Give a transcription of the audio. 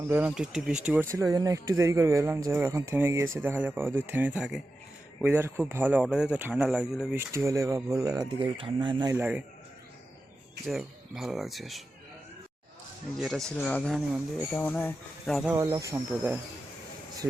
বেরোলাম, টিপটিপ বৃষ্টি পড়ছিলো, ওই জন্য একটু দেরি করে বেরোলাম। যাই হোক, এখন থেমে গিয়েছে, দেখা যাক কতদূর থেমে থাকে। ওয়েদার খুব ভালো, অটোতে তো ঠান্ডা লাগছিলো, বৃষ্টি হলে বা ভোরবেলার দিকে একটু ঠান্ডা ঠান্ডাই লাগে। যাই হোক, ভালো লাগছে বেশ। এই যে এটা ছিল রাধারানী মন্দির, এটা মনে হয় রাধা বল্লভ সম্প্রদায়। শ্রী।